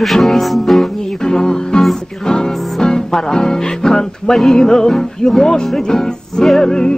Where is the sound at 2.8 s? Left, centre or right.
Centre.